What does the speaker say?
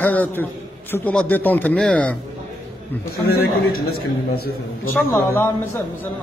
Surtout la détente-nni. إن شاء الله، لا، مازال، مازال.